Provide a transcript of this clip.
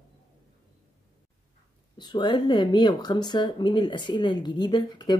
السؤال 105 من الأسئلة الجديدة في كتاب.